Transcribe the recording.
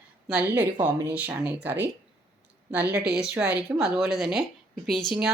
നല്ലൊരു കോമ്പിനേഷനാണ് ഈ കറി. നല്ല ടേസ്റ്റും ആയിരിക്കും. അതുപോലെ തന്നെ ഈ പീച്ചിങ്ങ.